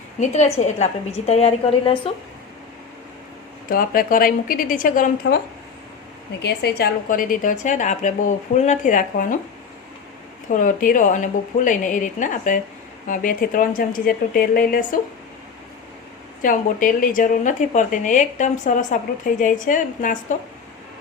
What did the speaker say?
નીતરે છે એટલે આપણે બીજી તૈયારી કરી લેશું. તો આપણે કઢાઈ મૂકી દીધી છે ગરમ થવા અને ગેસે ચાલુ કરી દીધો છે. અને આપણે બહુ ફૂલ નથી રાખવાનો, થોડો ધીરો અને બહુ ફૂલાઈને એ રીતના આપણે 2થી 3 ચમચી જેટલું તેલ લઈ લેશું. જ્યાં બહુ તેલની જરૂર નથી પડતી ને એકદમ સરસ આપણું થઈ જાય છે નાસ્તો.